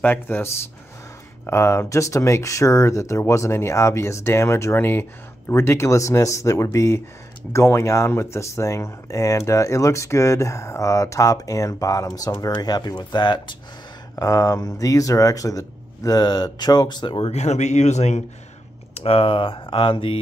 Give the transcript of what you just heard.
This just to make sure that there wasn't any obvious damage or any ridiculousness that would be going on with this thing. And it looks good, top and bottom, so I'm very happy with that. These are actually the chokes that we're going to be using on the